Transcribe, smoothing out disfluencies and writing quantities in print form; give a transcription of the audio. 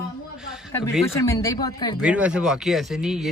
कबीर को शर्मिंदा ही बहुत कर दिया। कबीर वैसे वाकई ऐसे नहीं, ये।